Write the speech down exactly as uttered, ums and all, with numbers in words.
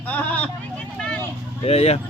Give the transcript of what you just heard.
Yeah, yeah.